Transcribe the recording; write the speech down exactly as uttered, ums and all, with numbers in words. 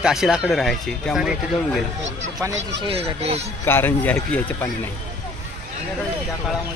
असे लाकडं राहायचे, त्यामुळे ते जळून गेलं. पाण्याची सोय आहे का ते? कारण जे आहे, पियाचं पाणी नाही. त्या काळामध्ये.